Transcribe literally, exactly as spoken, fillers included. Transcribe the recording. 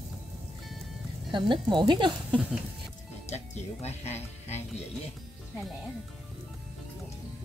Thơm nứt mũi luôn. Chắc chịu phải hai hai dĩ. Hai mẻ hả?